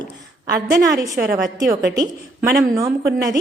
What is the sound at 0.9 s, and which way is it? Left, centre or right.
Speech, centre.